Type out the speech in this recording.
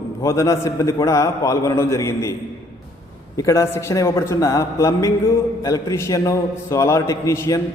బోధనా సిబ్బంది కూడా పాల్గొనడం జరిగింది. ఇక్కడ శిక్షణ ఇవ్వబడుతున్న plumbing, electrician, solar technician.